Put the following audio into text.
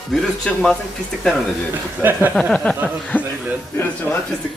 Virüs çıkmasın, pislikten ölecektik zaten. Virüs çıkmasın, pislik.